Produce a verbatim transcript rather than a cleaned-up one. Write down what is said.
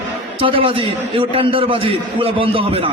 চাঁদাবাজি, এগুলো টেন্ডারবাজি, এগুলো বন্ধ হবে না।